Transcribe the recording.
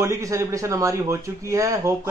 होली की सेलिब्रेशन हमारी हो चुकी है। होप।